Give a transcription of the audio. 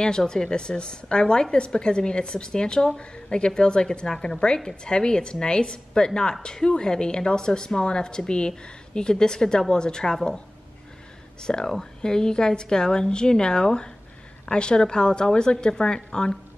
Too. I like this because, I mean, it's substantial. Like, it feels like it's not going to break. It's heavy, it's nice, but not too heavy, and also small enough to be, this could double as a travel. So here you guys go. And as you know, eyeshadow palettes always look different on